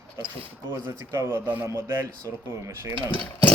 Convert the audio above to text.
Так що, кого зацікавила дана модель з 40 шинами.